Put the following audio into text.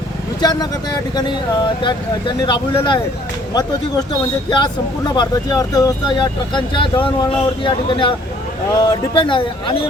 विचार न करता या ठिकाणी त्यांनी राबविलेला आहे. महत्त्वाची गोष्ट म्हणजे की आज संपूर्ण भारताची अर्थव्यवस्था या ट्रकांच्या दळणवळणावरती या ठिकाणी डिपेंड आहे आणि.